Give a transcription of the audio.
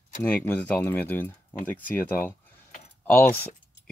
Nee, ik moet het al niet meer doen, want ik zie het al. Alles.